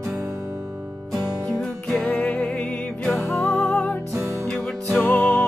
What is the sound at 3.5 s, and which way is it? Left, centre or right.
Music, left.